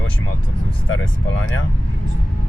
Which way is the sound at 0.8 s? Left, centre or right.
Left.